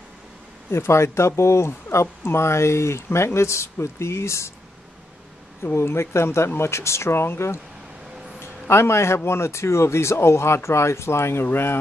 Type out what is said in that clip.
If I double up my magnets with these, it will make them that much stronger. I might have one or two of these old hard drives lying around.